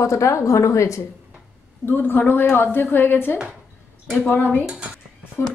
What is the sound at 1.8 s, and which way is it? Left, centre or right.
A woman's voice, left.